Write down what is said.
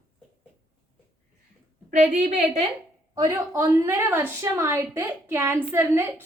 പ്രദീപേട്ടൻ ഒരു 1.5 വർഷമായിട്ട് ക്യാൻസറിന്